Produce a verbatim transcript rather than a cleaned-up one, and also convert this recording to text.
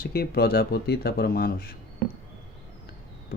কি প্রজাপতি, তারপরে মানুষ।